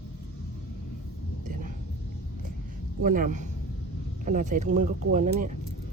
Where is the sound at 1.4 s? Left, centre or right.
Right.